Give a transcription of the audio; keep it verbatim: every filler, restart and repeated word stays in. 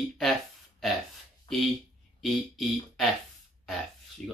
F, F, E, E, E, F, F. So you've got